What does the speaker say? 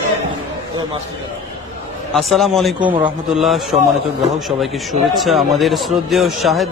আসসালামু আলাইকুম রহমতুল্লাহ। সম্মানিত গ্রাহক সবাইকে শুভেচ্ছা। আমাদের শ্রদ্ধেয় শাহেদ।